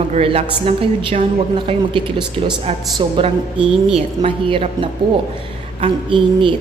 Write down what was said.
Mag-relax lang kayo dyan, huwag na kayo magkikilos-kilos at sobrang init. Mahirap na po ang init.